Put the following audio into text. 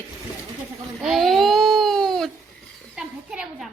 오케이, 잠깐만. 오. 일단 배틀 해보자.